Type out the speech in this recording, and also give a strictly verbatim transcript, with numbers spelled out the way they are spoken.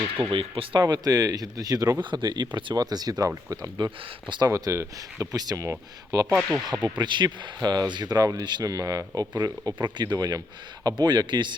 Додатково їх поставити, гід- гідровиходи і працювати з гідравлікою. Там, до- поставити, допустимо, лопату або причіп е, з гідравлічним е, опри- опрокидуванням, або якийсь.